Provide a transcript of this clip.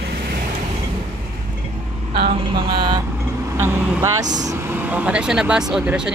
Ang bus. O kana siya na bus o dire siya.